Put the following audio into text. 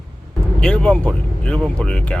1번 폴, 1번 폴 이렇게.